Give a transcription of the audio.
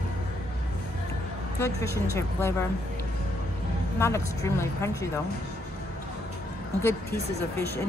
Good fish and chip flavor. Not extremely crunchy though. Good pieces of fish in.